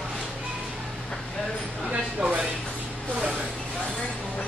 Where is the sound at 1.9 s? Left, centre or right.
Right.